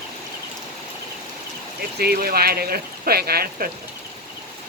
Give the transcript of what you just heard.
FC โวยวายเลยก็ไปกัน